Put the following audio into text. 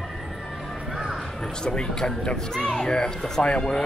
It's the weekend of the fireworks.